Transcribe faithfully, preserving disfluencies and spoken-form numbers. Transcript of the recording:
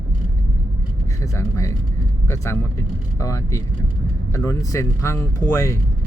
สร้างใหม่ก็สร้างมาเป็นประมาณปีครับถนนเส้นพังพวย